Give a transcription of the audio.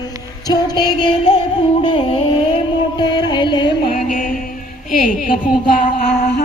छोटे गेले पुढे, मोठे राहिले मागे. एक फुगा.